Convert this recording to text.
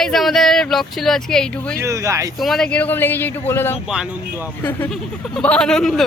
আমাদের ব্লগ ছিল আজকে এইটুকুই। তোমাদের কিরকম লেগেছে একটু বলে দাও। খুব আনন্দ আমরা। আনন্দ।